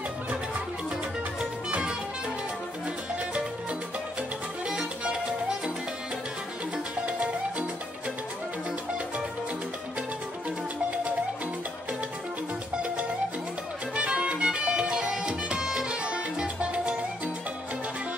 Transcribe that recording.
(no speech)